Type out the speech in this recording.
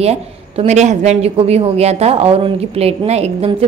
है। तो मेरे हस्बैंड जी को भी हो गया था और उनकी प्लेट ना एकदम से।